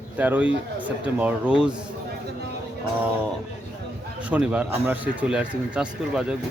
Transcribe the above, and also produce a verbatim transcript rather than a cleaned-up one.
তেরোই সেপ্টেম্বর রোজ আহ, শনিবার আমরা সে চলে আসছি কিন্তু চাঁচকৈড় বাজার।